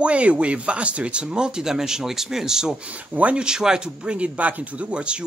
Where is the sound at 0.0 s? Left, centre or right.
Right; by 3.9 s centre.